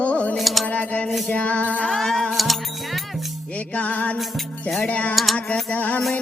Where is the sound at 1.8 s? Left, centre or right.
Centre.